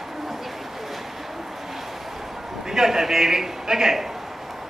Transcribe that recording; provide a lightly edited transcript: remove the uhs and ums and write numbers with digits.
We got that, baby. Okay.